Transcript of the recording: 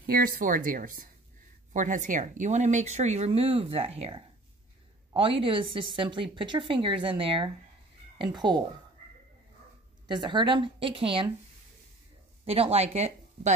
Here's Ford's ears. Ford has hair. You want to make sure you remove that hair. All you do is just simply put your fingers in there and pull. Does it hurt them? It can. They don't like it, but